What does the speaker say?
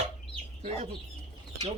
그러니까.